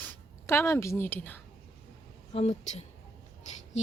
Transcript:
까만 비닐이나. 아무튼.